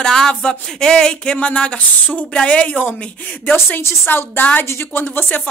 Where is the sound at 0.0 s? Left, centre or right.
Centre; by 3.5 s left.